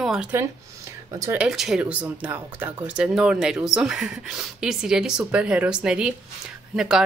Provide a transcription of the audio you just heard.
Ու արդեն ոնց որ էլ չէր ուզում նա օգտագործել, նորն էր ուզում իր սիրելի սուպերհերոսների նկար։